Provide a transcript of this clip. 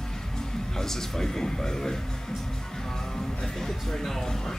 How's this fight going, by the way? I think it's right now on.